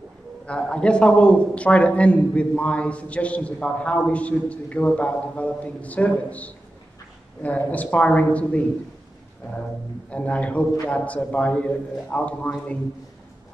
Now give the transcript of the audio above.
I guess I will try to end with my suggestions about how we should go about developing service, aspiring to lead. And I hope that by outlining